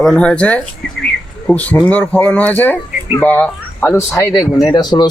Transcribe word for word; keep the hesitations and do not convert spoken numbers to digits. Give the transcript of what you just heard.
ফলন হয়েছে, খুব সুন্দর ফলন হয়েছে। বা আলুর সাইজ দেখুন, এটা ষোলো।